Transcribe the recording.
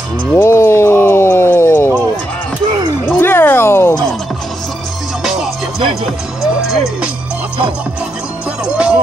Whoa. Damn.